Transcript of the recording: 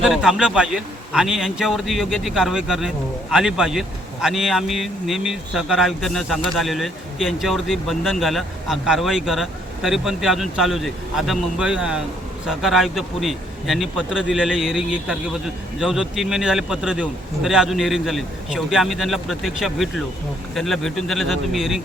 तरी थांबलं पाहिजे आणि यांच्यावरती योग्य ती कारवाई करण्यात आली पाहिजे. आणि आम्ही नेहमी सहकार आयुक्तांना सांगत आलेलो आहे की यांच्यावरती बंधन घाला, कारवाई करा, तरी पण ते अजून चालूच आहे. आता मुंबई सहकार आयुक्त पुणे यांनी पत्र दिलेले आहे, हिअरिंग 1 तारखेपासून, जवळजवळ 3 महिने झाले पत्र देऊन, तरी अजून हिअरिंग झाली. शेवटी आम्ही त्यांना प्रत्यक्ष भेटलो, त्यांना भेटून त्यांना सांगितलं, तुम्ही हिअरिंग.